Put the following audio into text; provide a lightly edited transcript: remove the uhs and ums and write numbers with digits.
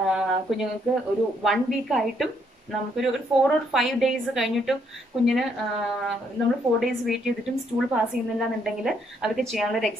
കുഞ്ഞുങ്ങൾക്ക് ഒരു 1 വീക്ക് ആയിട്ടും നമുക്കൊരു 4 or 5 days കഴിഞ്ഞിട്ടും കുഞ്ഞിന് നമ്മൾ 4 ഡേയ്സ് വെയിറ്റ് ചെയ്തിട്ടും സ്റ്റൂൾ പാസ് ചെയ്യുന്നില്ല എന്നുണ്ടെങ്കിൽ അവർക്ക് ചെയ്യാനുള്ളൊരു.